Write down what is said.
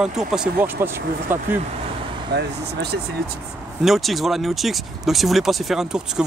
Un tour, passez voir, je sais pas si je peux faire ta pub. Ouais, c'est ma chaîne, c'est Neotix. Neotix, voilà Neotix. Donc si vous voulez passer faire un tour, tout ce que vous